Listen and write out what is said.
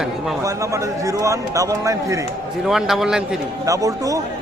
Mobile number 01993 01993 22।